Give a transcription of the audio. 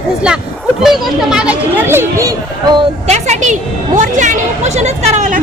ऑफिसला कुठलीही गोष्ट मागायची ठरली की त्यासाठी मोर्चा आणि उपोषणच करावं लागतं.